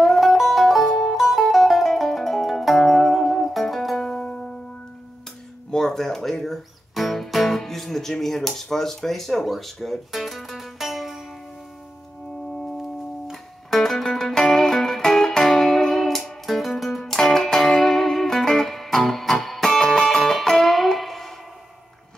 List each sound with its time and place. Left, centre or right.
0.0 s music: centre
4.1 s music: centre
5.7 s music: centre
13.3 s music: centre
17.0 s music: centre